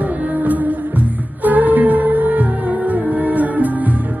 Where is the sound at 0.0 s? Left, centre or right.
Right.